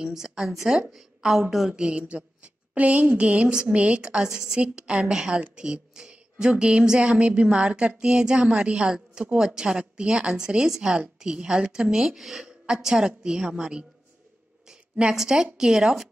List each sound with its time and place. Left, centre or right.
0.0 s speech: centre
0.7 s a woman's voice: centre
1.7 s a woman's voice: right
5.6 s a sound: centre
6.5 s a woman's voice: centre
14.7 s a sound: centre
15.1 s speech: centre